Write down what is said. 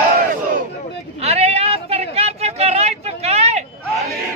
अरे या सरकारचं करायचं काय?